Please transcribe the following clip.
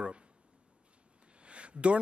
Europe.